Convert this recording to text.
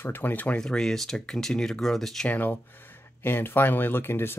For 2023 is to continue to grow this channel and finally look into